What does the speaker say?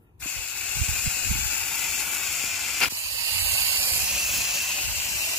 (no speech)